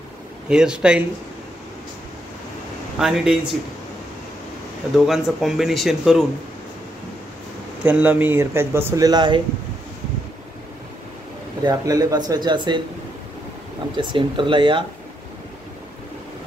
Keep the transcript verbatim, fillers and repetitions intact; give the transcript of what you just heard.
Hairstyle आणि density या दोघांचं कॉम्बिनेशन करून त्यांना मी हेअर पॅच बसवलेला आहे. तरी आपल्याला बसवायचे असेल, आमच्या सेंटरला या.